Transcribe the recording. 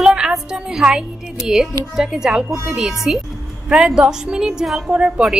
চুলার আঁচটা আমি হাই হিটে দিয়ে দুধটাকে জাল করতে দিয়েছি। প্রায় 10 মিনিট জাল করার পরে।